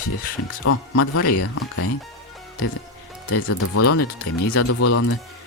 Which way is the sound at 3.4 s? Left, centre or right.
Left.